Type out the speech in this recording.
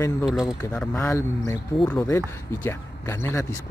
Lo hago quedar mal, me burlo de él y ya, gané la discusión.